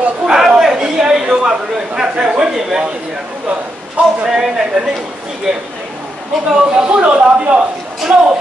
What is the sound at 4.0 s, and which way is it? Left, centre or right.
Speech, right.